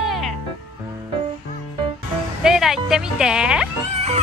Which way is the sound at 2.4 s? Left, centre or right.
Centre.